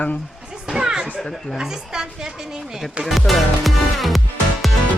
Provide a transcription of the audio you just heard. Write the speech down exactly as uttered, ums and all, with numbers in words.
Assistant! Assistant lang. Assistant ni Ate Nene. Ganito-ganito lang.